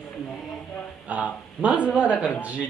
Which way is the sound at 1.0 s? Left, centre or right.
Right.